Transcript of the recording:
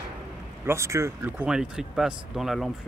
Lorsque le courant électrique passe dans la lampe